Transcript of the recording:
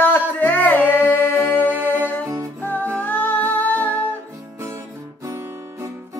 A te.